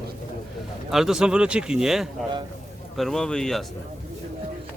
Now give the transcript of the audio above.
Ale to są wylociki, nie? Tak. Perłowy i jasne.